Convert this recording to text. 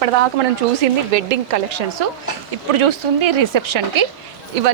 ఇప్పటిదాకా మనం చూసింది వెడ్డింగ్ కలెక్షన్స్, ఇప్పుడు చూస్తుంది రిసెప్షన్కి. ఇవన్నీ.